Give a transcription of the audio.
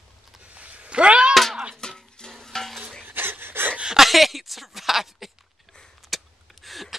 I hate surviving.